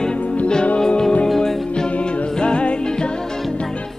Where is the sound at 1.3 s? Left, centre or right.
Centre.